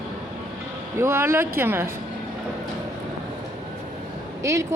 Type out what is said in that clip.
Yuvarlak kemer. İlk.